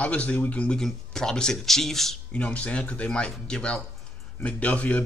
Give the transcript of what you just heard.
Obviously, we can probably say the Chiefs, you know what I'm saying? Because they might give out McDuffie.